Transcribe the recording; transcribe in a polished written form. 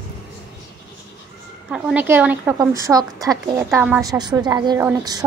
আর অনেকের অনেক রকম শখ থাকে, তা আমার শাশুড়ির আগের অনেক শখ।